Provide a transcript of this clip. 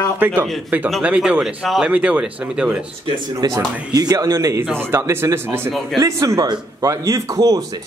Big Don, Big Don, let me deal with this. Let me deal with this. Let me deal with this. Listen, you get on your knees. This is done. Listen, listen, listen. Listen, bro. Right, you've caused this.